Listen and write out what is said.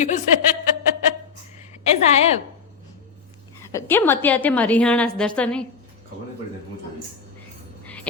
છે. એ સાહેબ, કેમ અત્યારે તેમાં રિહાણા દર્શન? ખબર નહીં પડી હું જોયું.